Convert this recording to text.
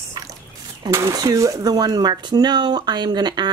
And then to the one marked no, I am going to